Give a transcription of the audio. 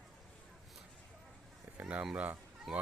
এখানে আমরা।